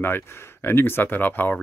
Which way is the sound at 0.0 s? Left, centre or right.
Left.